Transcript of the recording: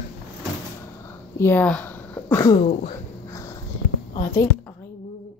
Yeah. I think I'm moving.